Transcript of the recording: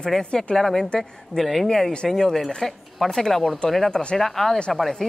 Diferencia claramente de la línea de diseño de LG. Parece que la botonera trasera ha desaparecido.